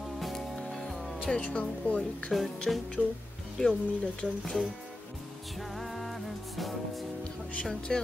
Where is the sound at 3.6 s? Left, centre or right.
Left.